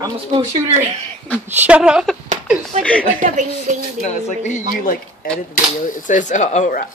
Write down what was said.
I'm a school shooter. Shut up. No, it's like you like edit the video. It says, oh,